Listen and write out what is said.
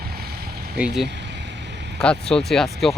এই যে কাজ চলছে আজকেও।